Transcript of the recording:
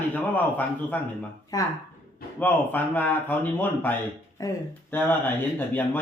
นี่ก็มาเว้าฝันสู่ฟังเห็นบ่ ค่ะ เว้าฝันว่าเขานิมนต์ไป เออ แต่ว่าก็เห็นทะเบียนบ่